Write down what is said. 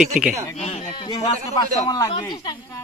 পিকনিকে।